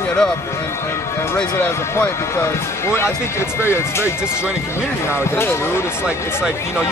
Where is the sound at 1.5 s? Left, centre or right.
Left.